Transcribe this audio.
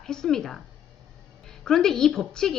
했습니다. 그런데 이 법칙이